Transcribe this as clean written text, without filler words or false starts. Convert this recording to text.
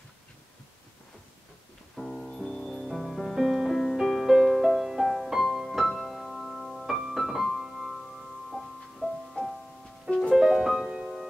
(no speech)